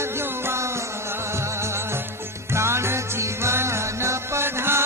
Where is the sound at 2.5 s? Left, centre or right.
Right.